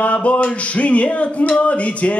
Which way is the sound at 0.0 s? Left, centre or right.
Left.